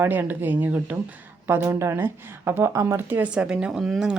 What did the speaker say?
കണ്ട് കഴിഞ്ഞ് കിട്ടും. അപ്പോൾ അതുകൊണ്ടാണ്. അപ്പോൾ അമർത്തി വെച്ചാൽ പിന്നെ ഒന്നും.